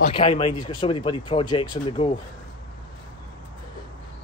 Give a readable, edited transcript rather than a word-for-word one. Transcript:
I can't mind, he's got so many bloody projects on the go.